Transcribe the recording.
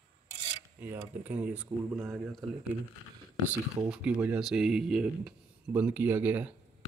ये आप देखें, ये स्कूल बनाया गया था, लेकिन किसी खौफ की वजह से ये बंद किया गया है।